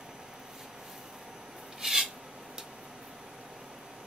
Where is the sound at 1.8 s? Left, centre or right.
Centre.